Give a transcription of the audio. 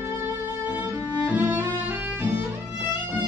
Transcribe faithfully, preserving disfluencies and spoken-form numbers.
(no speech)